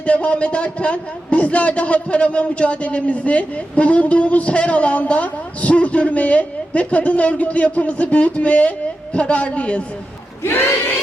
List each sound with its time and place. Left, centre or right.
0.0 s a man's voice: left
10.4 s speech: left